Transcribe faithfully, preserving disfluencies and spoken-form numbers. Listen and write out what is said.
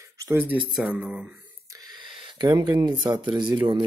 Что здесь ценного? ка эм-конденсаторы зеленые.